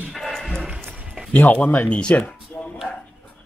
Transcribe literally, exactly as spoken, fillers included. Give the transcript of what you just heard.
你好，外卖米线。